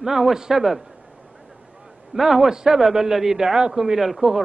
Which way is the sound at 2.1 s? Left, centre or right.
Centre.